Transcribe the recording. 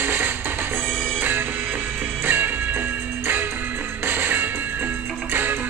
(no speech)